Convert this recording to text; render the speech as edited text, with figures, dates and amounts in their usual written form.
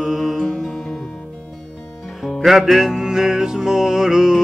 Trapped in this mortal